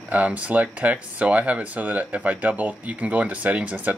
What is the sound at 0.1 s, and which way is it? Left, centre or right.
Speech, right.